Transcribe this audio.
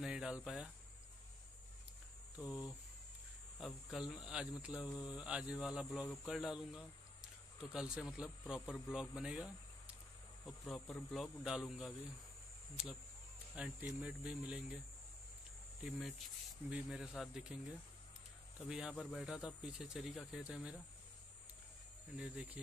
नहीं डाल पाया। तो अब कल, आज मतलब आज वाला ब्लॉग अब कल डालूंगा, तो कल से मतलब प्रॉपर ब्लॉग बनेगा और प्रॉपर ब्लॉग डालूंगा भी, मतलब एंड टीममेट भी मिलेंगे, टीममेट्स भी मेरे साथ दिखेंगे। तभी यहाँ पर बैठा था, पीछे चरी का खेत है मेरा। एंड ये देखिए।